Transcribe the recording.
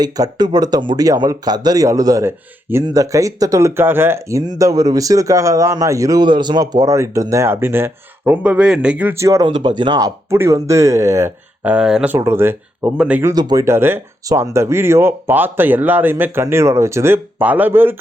கட்டுப்படுத்த முடியாமல் கதறி அழுதார். இந்த கைத்தட்டலுக்காக, இந்த ஒரு விசிலுக்காக தான் நான் 20 வருஷமாக போராடிட்டு இருந்தேன் அப்படின்னு ரொம்பவே நெகிழ்ச்சியோடு வந்து பார்த்தீங்கன்னா அப்படி வந்து என்ன சொல்கிறது, ரொம்ப நெகிழ்ந்து போயிட்டார். ஸோ அந்த வீடியோ பார்த்த எல்லாரையுமே கண்ணீர் வர வச்சது. பல பேருக்கு.